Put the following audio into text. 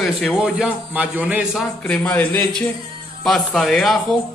De cebolla, mayonesa, crema de leche, pasta de ajo.